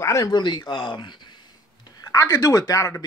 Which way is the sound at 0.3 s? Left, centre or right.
Left.